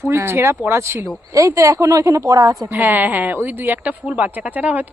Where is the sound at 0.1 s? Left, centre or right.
Right.